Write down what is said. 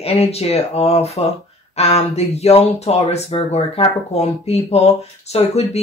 Energy of the young Taurus, Virgo, or Capricorn people. So it could be